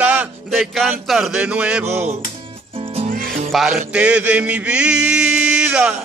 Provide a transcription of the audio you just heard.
De cantar de nuevo, parte de mi vida.